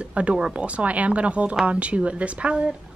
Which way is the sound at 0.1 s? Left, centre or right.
Right.